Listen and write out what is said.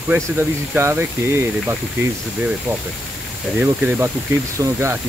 Queste da visitare che le Batu Caves vere e proprie. È vero che le Batu Caves sono gratis,